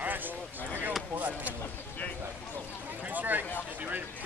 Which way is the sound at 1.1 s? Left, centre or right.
Right.